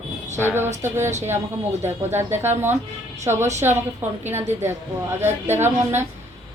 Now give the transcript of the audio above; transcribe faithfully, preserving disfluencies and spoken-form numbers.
সেই ব্যবস্থা করে সে আমাকে মুখ দেখবো। যার দেখার মন সে অবশ্যই আমাকে ফোন কিনা দিয়ে দেখবো, আর যার দেখার মন নয়।